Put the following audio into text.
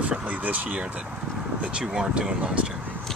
Differently this year that you weren't doing last year?